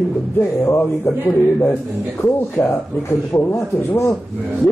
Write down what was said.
You could dig it, or you could put it in a coal cart, you could pull that as well. Yeah.